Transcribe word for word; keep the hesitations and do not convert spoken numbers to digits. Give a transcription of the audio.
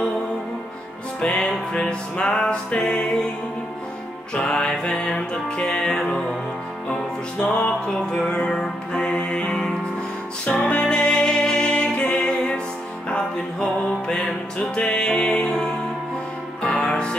Spend Christmas Day driving the cattle over snow-covered plains. So many gifts I've been hoping today.